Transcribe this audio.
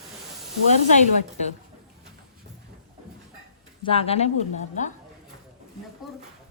वर जाईल वाटतं, जागा नाही पुरणार ना. नपूर.